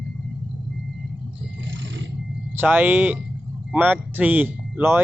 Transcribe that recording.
ใช้ Mark 3